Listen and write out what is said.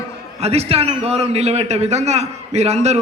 అధిష్టానం గౌరవం నిలబెట్టే విధంగా మీరందరూ.